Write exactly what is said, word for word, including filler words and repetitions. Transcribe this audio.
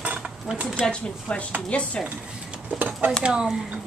What's a judgment question? Yes, sir. Like, um.